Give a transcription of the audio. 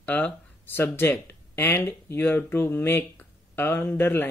a subject and you have to make underline.